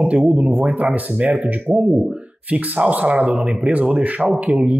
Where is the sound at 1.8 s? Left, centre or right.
Centre.